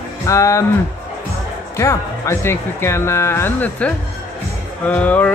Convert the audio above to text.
Yeah, I think we can end it. Eh? Or